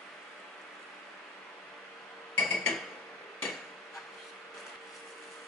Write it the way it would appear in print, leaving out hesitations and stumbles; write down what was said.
(no speech)